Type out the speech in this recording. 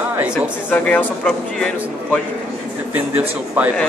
Você precisa ganhar o seu próprio dinheiro, você não pode depender do seu pai.